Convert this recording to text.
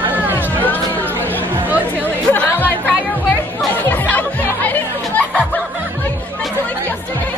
Oh, Tilly. Wow, my prior workplace. I didn't realize, like, until like yesterday.